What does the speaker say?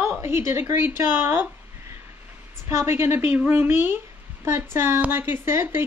He did a great job. It's probably going to be roomy, but like I said, they